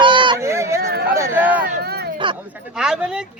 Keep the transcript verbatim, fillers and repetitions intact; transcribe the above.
அதுலயும்.